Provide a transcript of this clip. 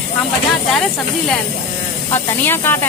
हम बाजार जा रहे सब्जी लेने और धनिया काटे।